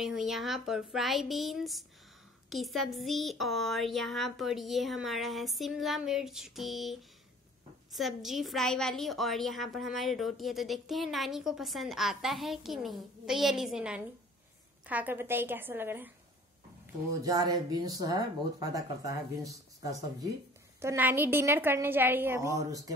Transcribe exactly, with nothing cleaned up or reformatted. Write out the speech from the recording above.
हूँ यहाँ पर फ्राई बीन्स की सब्ज़ी और यहाँ पर ये हमारा है शिमला मिर्च की सब्जी फ्राई वाली और यहाँ पर हमारी रोटी है। तो देखते हैं नानी को पसंद आता है कि नहीं। तो ये लीजिए नानी, खाकर बताइए कैसा लग रहा है। तो जा रहे बीन्स है, बहुत फायदा करता है बीन्स का सब्जी। तो नानी डिनर करने जा रही है अभी। और उसके।